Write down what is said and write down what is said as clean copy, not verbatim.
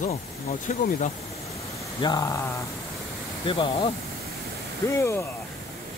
최고입니다. 야, 대박.